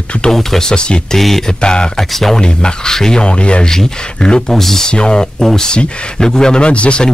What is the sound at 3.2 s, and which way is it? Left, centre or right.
Speech, left.